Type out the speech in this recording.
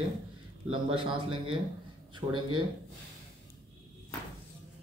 लंबा सांस लेंगे, छोड़ेंगे।